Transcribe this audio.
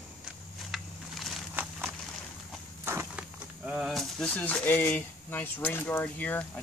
This is a nice Rainguard here. I